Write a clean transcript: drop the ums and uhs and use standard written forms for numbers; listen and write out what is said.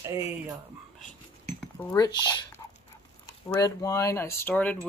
A rich red wine. I started